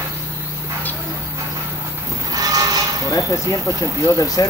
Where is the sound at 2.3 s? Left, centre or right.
Right.